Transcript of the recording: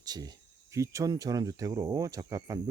귀촌 전원주택으로 적합한.